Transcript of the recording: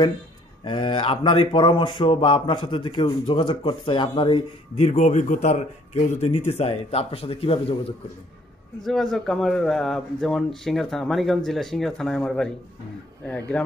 আপনার এই পরামর্শ বা আপনার সাথে যদি কেউ যোগাযোগ করতে চায়, আপনার এই দীর্ঘ অভিজ্ঞতার কেউ যদি নিতে চায়, তা আপনার সাথে কিভাবে যোগাযোগ করবে? যোগাযোগ আমার যেমন সিঙ্গার থানা, মানিকগঞ্জ জেলা সিঙ্গার থানায় আমার বাড়ি, গ্রাম।